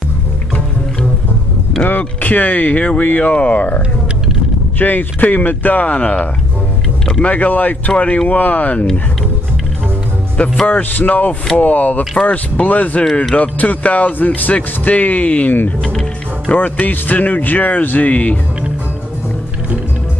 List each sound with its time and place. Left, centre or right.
1.9 s speech: left
10.3 s speech: left
10.7 s speech: left